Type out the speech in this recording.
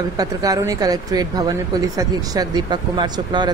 पत्रकारों ने कलेक्ट्रेट भवन में पुलिस अधीक्षक दीपक कुमार शुक्ला और